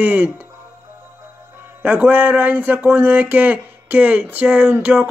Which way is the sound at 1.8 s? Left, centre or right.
Right.